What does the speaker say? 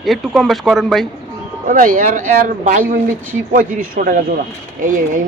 একটু কম বেশ করেন ভাই। ও ভাই, এর ভাই বোন দিচ্ছি 3500 টাকা জোড়া। এই।